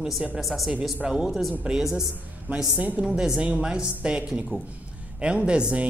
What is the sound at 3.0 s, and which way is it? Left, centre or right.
A man's voice, centre.